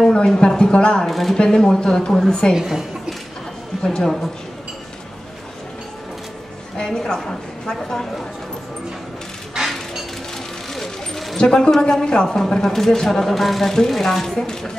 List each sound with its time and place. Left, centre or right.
0.1 s speech: centre
1.0 s a woman's voice: centre
1.4 s speech: centre
2.5 s a sound: centre
3.8 s speech: centre
6.8 s speech: centre
10.7 s vehicle: centre
11.3 s speech: centre